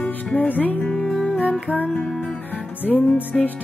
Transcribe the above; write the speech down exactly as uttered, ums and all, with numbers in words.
Nicht mehr singen kann, sind's nicht.